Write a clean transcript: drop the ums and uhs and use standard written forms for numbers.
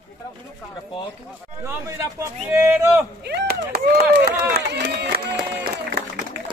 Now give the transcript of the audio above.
Tira foto. Nome da Pompeiro!